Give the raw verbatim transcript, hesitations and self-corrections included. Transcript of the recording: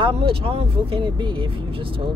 How much harmful can it be if you just told